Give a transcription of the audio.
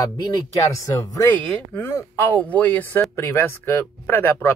Bine, chiar să vreie, nu au voie să privească prea de aproape.